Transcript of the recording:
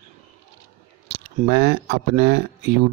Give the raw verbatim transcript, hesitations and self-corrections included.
मैं अपने यू.